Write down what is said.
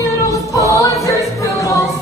Noodles, Pulitzer's poodles.